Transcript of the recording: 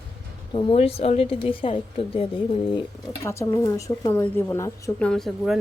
তো মরিচ অলরেডি দিয়েছি, আর একটু দিয়ে দিই, মানে কাঁচা শুকনো মরিচ দিব না, শুকনো মরিচের গুঁড়া।